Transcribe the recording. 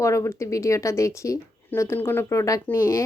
পরবর্তী ভিডিওটা দেখি নতুন কোনো প্রোডাক্ট নিয়ে।